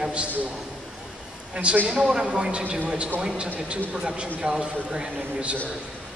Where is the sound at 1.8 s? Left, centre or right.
Right.